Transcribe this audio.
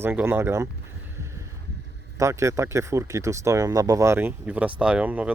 Go nagram. Takie furki tu stoją na Bawarii i wrastają. No.